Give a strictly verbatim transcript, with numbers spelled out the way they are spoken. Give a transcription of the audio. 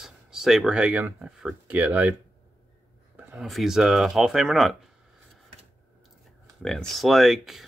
Saberhagen. I forget. I, I don't know if he's a Hall of Fame or not. Van Slyke.